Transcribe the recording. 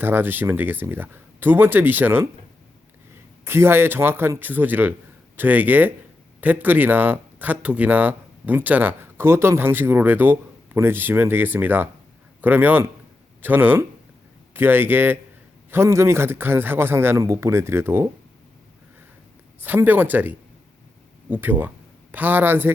달아주시면 되겠습니다. 두 번째 미션은 귀하의 정확한 주소지를 저에게 댓글이나 카톡이나 문자나 그 어떤 방식으로라도 보내주시면 되겠습니다. 그러면 저는 귀하에게 현금이 가득한 사과 상자는 못 보내드려도 300원짜리 우표와 파란색